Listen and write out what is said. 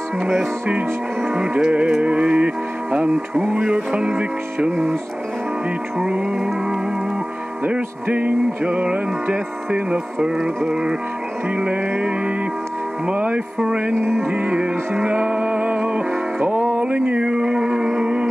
Message today, and to your convictions be true. There's danger and death in a further delay. My friend, he is now calling you.